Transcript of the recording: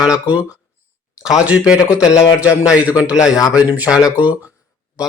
కాజీపేటకు తెల్లవారుజామున 5 గంటల 50 నిమిషాలకు.